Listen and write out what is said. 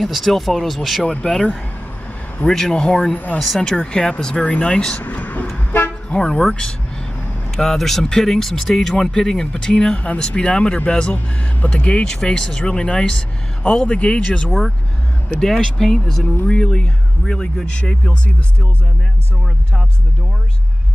The still photos will show it better. Original horn center cap is very nice. Horn works. There's some pitting, some stage one pitting and patina on the speedometer bezel, but the gauge face is really nice. All the gauges work. The dash paint is in really, really good shape. You'll see the stills on that, and so are the tops of the doors.